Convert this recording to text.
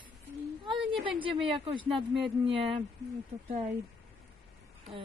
Ale nie będziemy jakoś nadmiernie tutaj.